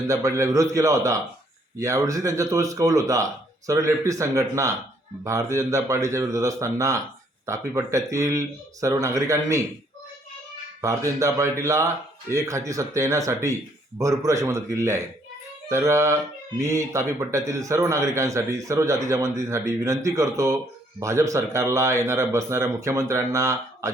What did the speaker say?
जनता पार्टीला विरोध केला होता. यावेळेसही त्यांचा तोच कौल होता. सर्व लेफ्टी संघटना भारतीय जनता पार्टीच्या विरोधात असताना तापी पट्ट्यातील सर्व नागरिकांनी भारतीय जनता पार्टीला एक हाती सत्ता येण्यासाठी भरपूर अशी मदत केलेली आहे. तर मी तापी पट्ट्यातील सर्व नागरिकांसाठी, सर्व जाती जमातींसाठी विनंती करतो, भाजप सरकारला, येणाऱ्या बसणाऱ्या मुख्यमंत्र्यांना.